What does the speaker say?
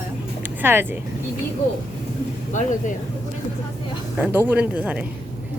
사야지. 이기고 말로 돼요. 아, 노브랜드 사래.